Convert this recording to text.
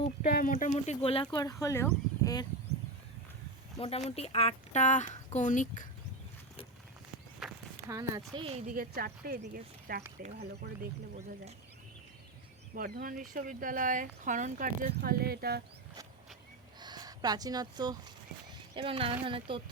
স্তূপটা মোটামুটি গোলাকার হলেও এর মোটামুটি 8টা কৌণিক স্থান আছে, এইদিকে 4টে, এদিকে 4টে, ভালো করে দেখলে বোঝা যায়। বর্ধমান বিশ্ববিদ্যালয় খনন কার্যের ফলে এটা প্রাচীনত্ব এবং নানা ধরনের তথ্য।